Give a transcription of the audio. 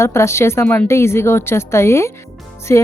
Press చేసామంటే ఈజీగా వచ్చేస్తాయి. సేమ్.